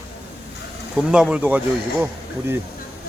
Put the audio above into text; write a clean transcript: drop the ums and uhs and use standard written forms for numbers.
돈나물도 가져오시고 우리.